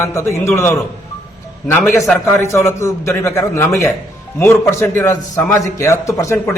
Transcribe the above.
ಅಂತದ್ದು ಹಿಂದುಳಿದವರು. ನಮಗೆ ಸರ್ಕಾರಿ ಸವಲತ್ತು ದೊರೀಬೇಕಾದ್ರೆ ನಮಗೆ 3% ಇರೋ ಸಮಾಜಕ್ಕೆ 10% ಕೊಡಿ.